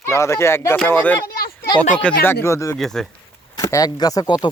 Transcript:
না দেখি এক গাছে আমাদের কত কেজি দাগ গেছে, এক গাছে কত।